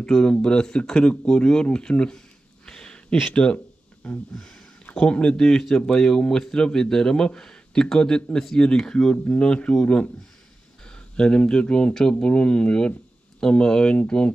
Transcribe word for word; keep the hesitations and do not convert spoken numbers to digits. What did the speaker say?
Motorun burası kırık, görüyor musunuz? İşte komple değişse bayağı masraf eder ama dikkat etmesi gerekiyor bundan sonra. Elimde conta bulunmuyor ama aynı conta.